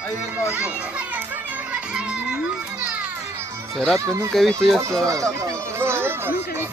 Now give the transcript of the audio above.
Será, pues nunca he visto yo esta. Nunca he visto.